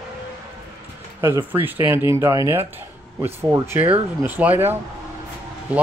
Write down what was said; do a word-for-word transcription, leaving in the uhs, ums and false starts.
Has a freestanding dinette with four chairs and a slide out.